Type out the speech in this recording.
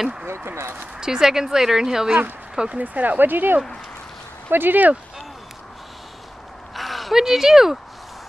He'll come out. 2 seconds later and he'll be poking his head out. What'd you do? What'd you do? What'd you do?